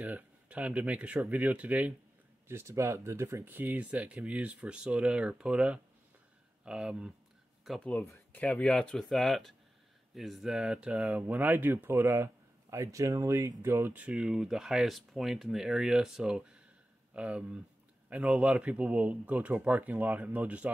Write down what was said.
Time to make a short video today just about the different keys that can be used for SOTA or POTA. A couple of caveats with that is that when I do POTA, I generally go to the highest point in the area. So I know a lot of people will go to a parking lot and they'll just